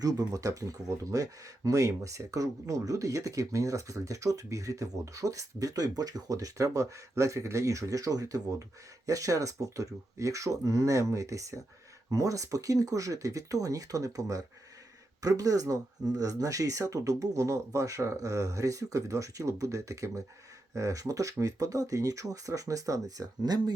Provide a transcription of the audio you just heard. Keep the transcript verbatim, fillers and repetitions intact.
Любимо тепленьку воду, ми миємося. Я кажу, ну люди є такі, мені раз писали, для чого тобі гріти воду? Що ти біля тої бочки ходиш? Треба електрика для іншого, для чого гріти воду? Я ще раз повторю, якщо не митися, можна спокійненько жити, від того ніхто не помер. Приблизно на шістдесяту добу воно, ваша грязюка від вашого тіла буде такими шматочками відпадати і нічого страшного не станеться. Не